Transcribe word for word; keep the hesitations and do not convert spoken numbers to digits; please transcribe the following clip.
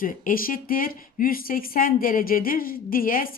Eşittir yüz seksen derecedir diye.